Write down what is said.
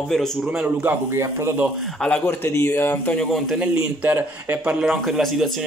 Ovvero su Romelu Lukaku che è approdato alla corte di Antonio Conte nell'Inter, e parlerò anche della situazione.